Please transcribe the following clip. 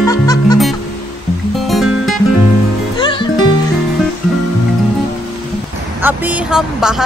अभी हम बाहर।